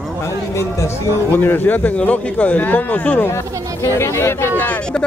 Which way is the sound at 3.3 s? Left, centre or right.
Left.